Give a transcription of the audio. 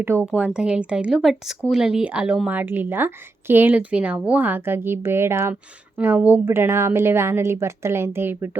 ಹೋಗು ಅಂತ ಹೇಳ್ತಾಯಿದ್ಲು. ಬಟ್ ಸ್ಕೂಲಲ್ಲಿ ಅಲೋ ಮಾಡಲಿಲ್ಲ. ಕೇಳಿದ್ವಿ ನಾವು, ಹಾಗಾಗಿ ಬೇಡ ಹೋಗ್ಬಿಡೋಣ, ಆಮೇಲೆ ವ್ಯಾನಲ್ಲಿ ಬರ್ತಾಳೆ ಅಂತ ಹೇಳ್ಬಿಟ್ಟು.